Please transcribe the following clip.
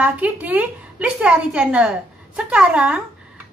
Lagi di Listiari Channel. Sekarang